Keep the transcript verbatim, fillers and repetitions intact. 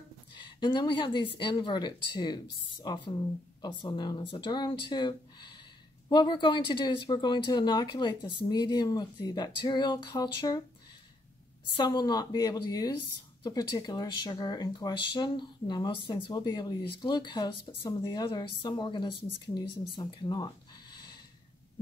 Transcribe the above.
And then we have these inverted tubes, often also known as a Durham tube. What we're going to do is we're going to inoculate this medium with the bacterial culture. Some will not be able to use the particular sugar in question. Now, most things will be able to use glucose, but some of the others, some organisms can use them, some cannot.